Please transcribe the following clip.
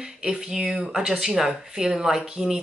If you are just, you know, feeling like you need